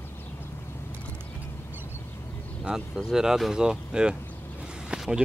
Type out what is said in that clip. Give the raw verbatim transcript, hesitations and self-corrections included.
Nada, tá zerado o anzol. Aí, ó. Onde